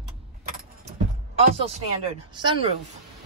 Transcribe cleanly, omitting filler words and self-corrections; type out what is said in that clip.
Also standard, sunroof.